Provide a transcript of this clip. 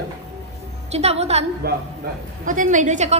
Chuyến tàu vô tận. Vâng, đấy. Có thế mấy đứa trẻ con.